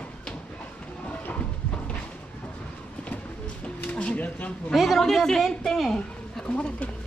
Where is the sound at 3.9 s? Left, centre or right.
Left.